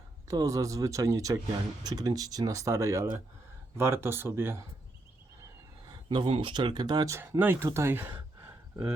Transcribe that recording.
To zazwyczaj nie cieknie, jak przykręcicie na starej, ale warto sobie nową uszczelkę dać. No i tutaj.